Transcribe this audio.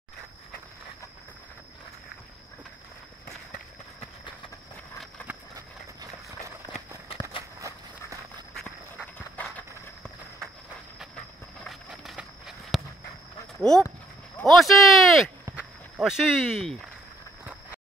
お、惜しい惜しい。